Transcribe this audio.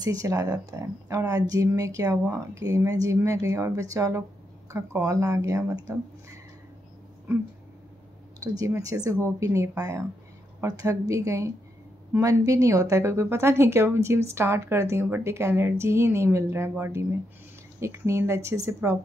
ही चला जाता है। और आज जिम में क्या हुआ कि मैं जिम में गई और बच्चा लोग का कॉल आ गया, मतलब तो जिम अच्छे से हो भी नहीं पाया और थक भी गई, मन भी नहीं होता है कोई कोई, पता नहीं क्या जिम स्टार्ट कर दी हूँ बट एक एनर्जी ही नहीं मिल रहा है बॉडी में, एक नींद अच्छे से प्रॉपर।